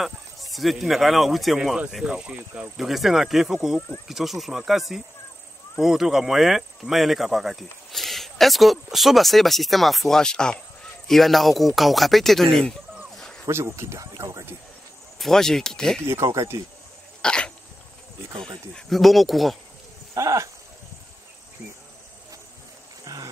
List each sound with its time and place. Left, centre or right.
0.0 s speech: centre
2.0 s speech: centre
2.8 s speech: centre
13.1 s snake: centre
13.5 s speech: right
15.1 s speech: centre
17.2 s cough: centre
18.9 s speech: centre
20.2 s speech: right
23.0 s cricket: right